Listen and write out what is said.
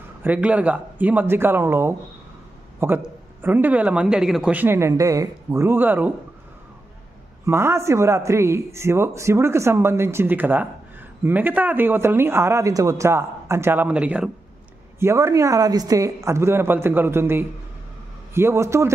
రెగ్యులర్గా ఈ మధ్యకాలంలో ఒక 2000 మంది అడిగిన క్వశ్చన్ ఏంటంటే, గురువుగారు మహాశివరాత్రి శివుడికి సంబంధించింది కదా, మిగతా దేవతల్ని ఆరాధించవచ్చా అని చాలామంది అడిగారు. ఎవరిని ఆరాధిస్తే అద్భుతమైన ఫలితం కలుగుతుంది, ఏ వస్తువులు